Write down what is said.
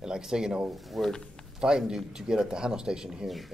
And like I say, you know, we're fighting to get a Tejano station here.